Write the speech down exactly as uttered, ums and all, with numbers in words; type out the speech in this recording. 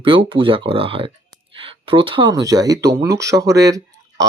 রূপেও পূজা করা হয়। প্রথা অনুযায়ী তমলুক শহরের।